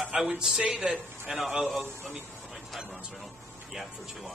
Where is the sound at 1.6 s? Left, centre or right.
Centre.